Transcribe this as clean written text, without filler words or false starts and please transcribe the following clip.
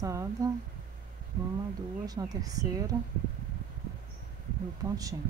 Uma, duas, na terceira, meu pontinho.